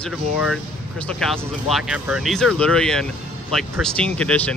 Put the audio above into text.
Wizard of Wor, Crystal Castles, and Black Emperor. And these are literally in pristine condition.